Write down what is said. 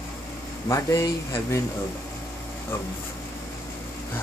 My day have been of.